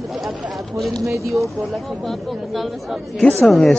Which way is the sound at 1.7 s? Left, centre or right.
Centre.